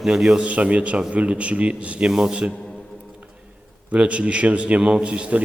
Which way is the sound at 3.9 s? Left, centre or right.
Right.